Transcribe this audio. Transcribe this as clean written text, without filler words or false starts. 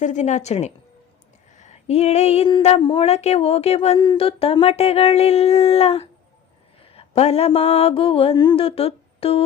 ದಿನಾಚರಣೆ. ಎಳೆಯಿಂದ ಮೊಳಕೆ ಹೋಗೆ ಒಂದು ತಮಟೆಗಳಿಲ್ಲ, ಫಲಮಾಗು ಒಂದು ತುತ್ತು.